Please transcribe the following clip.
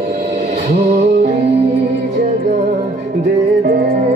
थोड़ी जगह दे दे।